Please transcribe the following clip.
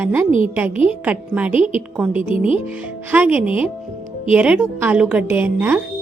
ನೀಟಾಗಿ ಕಟ್ ಮಾಡಿ ಇಟ್ಕೊಂಡಿದ್ದೀನಿ. ಹಾಗೆಯೇ 2 ಆಲೂಗಡ್ಡೆಯನ್ನು.